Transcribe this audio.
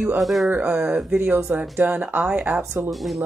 Few other videos that I've done, I absolutely love.